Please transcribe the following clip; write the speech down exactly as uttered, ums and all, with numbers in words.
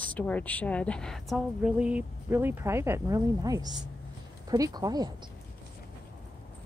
Storage shed. It's all really, really private and really nice. Pretty quiet.